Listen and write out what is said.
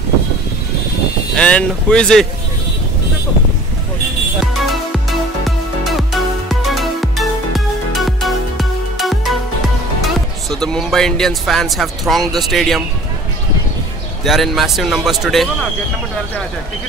And who is he? So the Mumbai Indians fans have thronged the stadium. They are in massive numbers today.